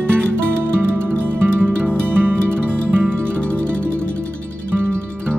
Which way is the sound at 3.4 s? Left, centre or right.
Left.